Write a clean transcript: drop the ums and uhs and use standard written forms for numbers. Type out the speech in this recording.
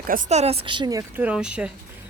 Taka stara skrzynia, którą się